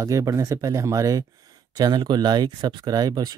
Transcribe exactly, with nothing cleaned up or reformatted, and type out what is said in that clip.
आगे बढ़ने से पहले हमारे चैनल को लाइक, सब्सक्राइब और।